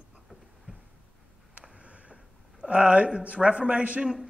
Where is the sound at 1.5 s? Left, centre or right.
Right.